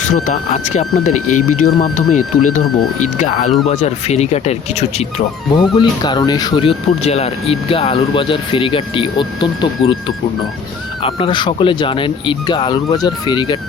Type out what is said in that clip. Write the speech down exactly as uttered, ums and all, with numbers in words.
শ্রোতা, আজকে আপনাদের এই ভিডিওর মাধ্যমে তুলে ধরব ঈদগাহ আলুর বাজার ফেরিঘাটের কিছু চিত্র। ভৌগোলিক কারণে শরীয়তপুর জেলার ঈদগাহ আলুর বাজার ফেরিঘাটটি অত্যন্ত গুরুত্বপূর্ণ। আপনারা সকলে জানেন, ঈদগাহ আলুর বাজার ফেরিঘাটটি।